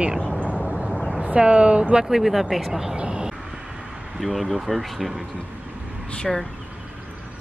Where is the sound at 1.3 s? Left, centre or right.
Right.